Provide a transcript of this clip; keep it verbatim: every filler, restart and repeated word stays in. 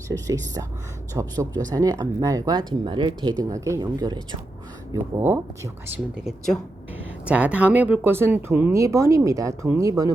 쓸 수 있어. 접속조사는 앞말과 뒷말을 대등하게 연결해줘. 요거 기억하시면 되겠죠. 자, 다음에 볼 것은 독립어입니다. 독립어는.